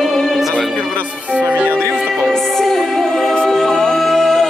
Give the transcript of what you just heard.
Первый раз с вами не Андрей выступал? Выступал.